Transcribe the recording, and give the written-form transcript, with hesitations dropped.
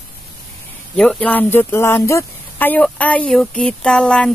Yuk lanjut, lanjut. Ayo, ayo kita lanjut.